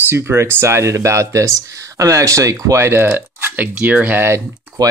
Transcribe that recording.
Super excited about this. I'm actually quite a gearhead, quite